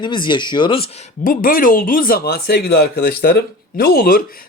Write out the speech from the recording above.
Yaşıyoruz. Bu böyle olduğu zaman sevgili arkadaşlarım ne olur?